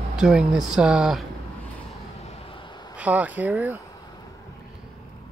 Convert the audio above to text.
Doing this park area.